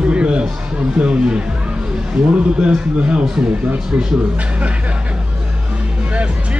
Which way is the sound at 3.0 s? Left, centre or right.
Right.